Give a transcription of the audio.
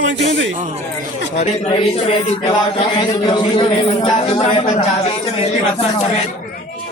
మంచిగా ఉంది.